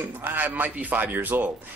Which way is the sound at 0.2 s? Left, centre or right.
Right.